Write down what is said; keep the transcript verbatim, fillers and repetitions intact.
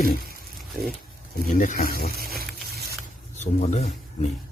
นี่ ผมเห็นได้ขาวะ สมกันเด้อนี่